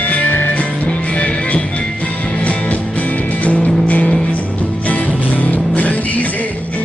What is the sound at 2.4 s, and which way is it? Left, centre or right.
Music, left.